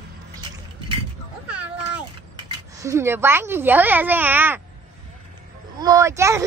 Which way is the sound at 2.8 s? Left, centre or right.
Centre.